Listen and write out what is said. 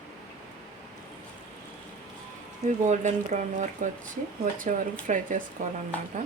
ఇవి golden brown వరకు వచ్చే వరకు ఫ్రై చేసుకోవాలన్నమాట.